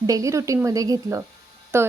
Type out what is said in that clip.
Daily रुटीनमध्ये घेतलं तर.